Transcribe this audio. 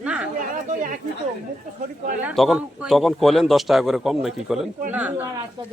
তখন তখন করলেন 10 টাকা করে কম না কি করলেন? না।